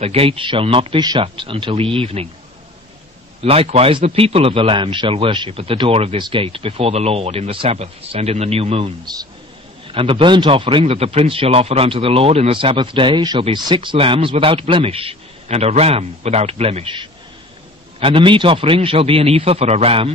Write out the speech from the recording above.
The gate shall not be shut until the evening. Likewise the people of the land shall worship at the door of this gate before the Lord in the Sabbaths and in the new moons. And the burnt offering that the prince shall offer unto the Lord in the Sabbath day shall be 6 lambs without blemish, and a ram without blemish. And the meat offering shall be an ephah for a ram,